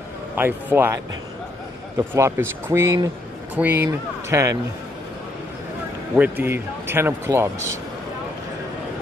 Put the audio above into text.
I flat. The flop is queen, queen, 10 with the 10 of clubs.